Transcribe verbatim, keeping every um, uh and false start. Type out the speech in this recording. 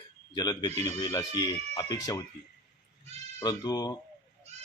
जलद गतीने होईल अशी अपेक्षा होती, परंतु.